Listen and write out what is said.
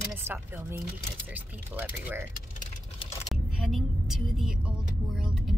I'm gonna stop filming because there's people everywhere. Heading to the Old World in